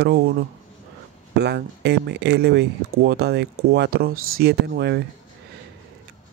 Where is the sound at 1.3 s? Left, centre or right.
Right.